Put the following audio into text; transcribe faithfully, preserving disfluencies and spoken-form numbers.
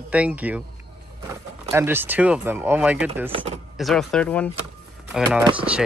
Thank you. And there's two of them. Oh my goodness. Is there a third one? Oh no, that's Chase.